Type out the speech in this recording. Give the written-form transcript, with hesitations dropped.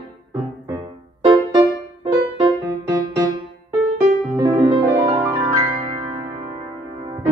(no speech)